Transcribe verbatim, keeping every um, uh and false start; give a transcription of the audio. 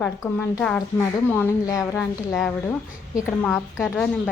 పడుకోమంటే ఆడుతున్నాడు. మార్నింగ్ లేవరా అంటే లేవడు. ఇక్కడ మాప్ కర్ర నేను.